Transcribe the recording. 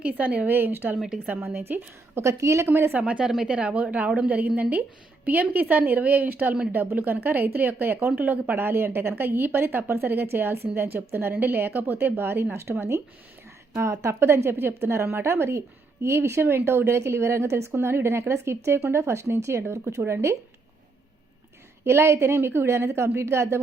కిసాన్ 20 ఇన్స్టాల్మెంట్కి సంబంధించి ఒక కీలకమైన సమాచారం అయితే రావడం జరిగిందండి. పిఎం కిసాన్ 20 ఇన్స్టాల్మెంట్ డబ్బులు కనుక రైతుల యొక్క అకౌంట్లోకి పడాలి అంటే కనుక ఈ పని తప్పనిసరిగా చేయాల్సిందే అని చెప్తున్నారండి. లేకపోతే భారీ నష్టం అని తప్పదని చెప్పి చెప్తున్నారన్నమాట. మరి ఈ విషయం ఏంటో వీడియోకి వివరంగా తెలుసుకుందాం. వీడియోని ఎక్కడ స్కిప్ చేయకుండా ఫస్ట్ నుంచి ఎండ్ వరకు చూడండి. ఇలా అయితేనే మీకు వీడియో అనేది కంప్లీట్గా అర్థం.